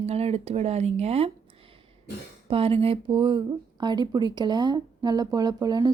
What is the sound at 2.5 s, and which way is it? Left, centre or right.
Speech, right.